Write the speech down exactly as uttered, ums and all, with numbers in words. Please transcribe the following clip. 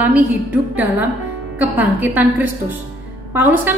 Hidup dalam kebangkitan Kristus. Paulus kan